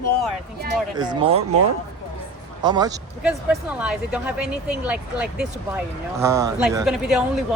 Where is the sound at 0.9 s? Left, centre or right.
Centre.